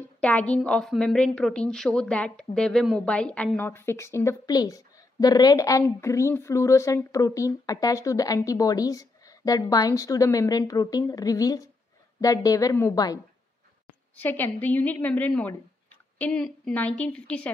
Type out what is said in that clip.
Tagging of membrane protein showed that they were mobile and not fixed in the place. The red and green fluorescent protein attached to the antibodies that binds to the membrane protein reveals that they were mobile. Second, the unit membrane model. In 1957,